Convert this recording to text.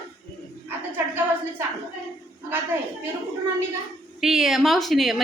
आता चटका बसले चांगलं. मग आता हे पेरू कुठून आणली का? ती मावशीने.